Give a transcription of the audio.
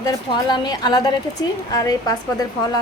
ফল আমি আলাদা রেখেছি, আর এই 5 পদের ফল।